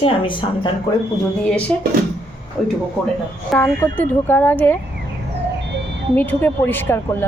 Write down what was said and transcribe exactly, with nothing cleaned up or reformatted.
আমি স্নান টান করে পুজো দিয়ে এসে ওইটুকু করে নেব। স্নান করতে ঢোকার আগে মিঠুকে পরিষ্কার করলাম।